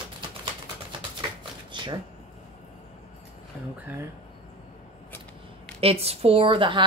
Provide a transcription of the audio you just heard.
Sure. Okay. It's for the